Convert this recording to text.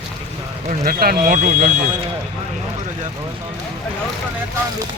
નટાન મોટું જોજે. 951.